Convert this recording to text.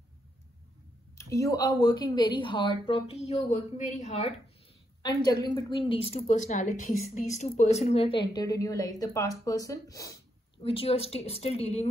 You are working very hard. Probably you are working very hard and juggling between these two personalities, these two person who have entered in your life, the past person which you are still dealing.